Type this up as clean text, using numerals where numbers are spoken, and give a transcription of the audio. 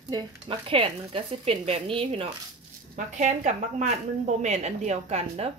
ເດ້ ໝາກແຄນມັນກໍຊິເປັນແບບນີ້ພີ່ນ້ອງ. ໝາກແຄນກັບໝາກມາດມັນບໍ່ແມ່ນອັນດຽວກັນເດີ.